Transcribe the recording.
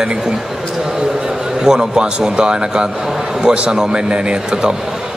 Niin kuin huonompaan suuntaan ainakaan voisi sanoa menneeni, että.